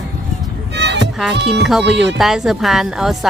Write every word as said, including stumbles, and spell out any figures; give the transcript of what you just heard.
พาคินเข้าไปอยู่ใต้สะพานเอา